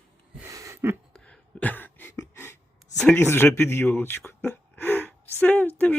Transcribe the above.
Заліз вже під йолочку. Все, ти вже.